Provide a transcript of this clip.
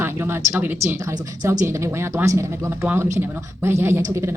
ပြီးတော့မှခြေထောက်တွေလည်းကျင်တခါလေးဆိုခြေထောက်ကျင်တယ်ဝမ်းကသွားချင်တယ်ဒါပေမဲ့ သူကမတွားအောင်ဖြစ်နေပါတော့။ဝမ်းအရန်အရန်ချုပ်တဲ့ပြဿနာ။